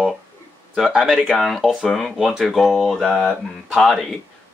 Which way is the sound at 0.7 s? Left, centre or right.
Centre.